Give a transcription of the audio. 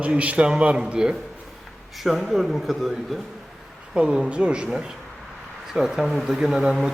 İşlem var mı diye. Şu an gördüğüm kadarıyla halılarımız orijinal. Zaten burada General.